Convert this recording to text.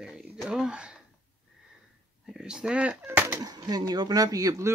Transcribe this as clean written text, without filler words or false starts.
There you go. There's that. Then you open up, you get blue.